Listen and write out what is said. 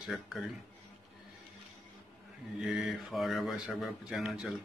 Check करें, ये forever server पर चैनल चलता।